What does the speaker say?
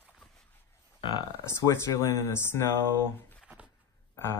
Switzerland in the snow.